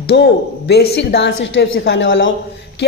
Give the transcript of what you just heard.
दो basic dance step सिखाने वाला हूँ कि।